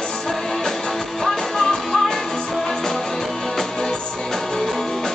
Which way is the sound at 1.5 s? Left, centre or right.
Centre.